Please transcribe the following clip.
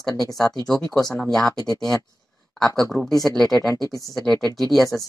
करने के साथ ही जो भी क्वेश्चन हम यहाँ पे देते हैं आपका ग्रुप डी से रिलेटेड, एनटीपीसी से रिलेटेड, जीडीएसएस।